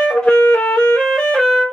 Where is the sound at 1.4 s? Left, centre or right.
Centre.